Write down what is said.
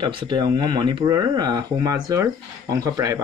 তাৰপিছতে ngo মণিপুৰৰ সোঁমাজৰ অংশ প্ৰায়।